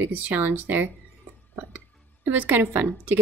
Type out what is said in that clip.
Biggest challenge there, but it was kind of fun to get.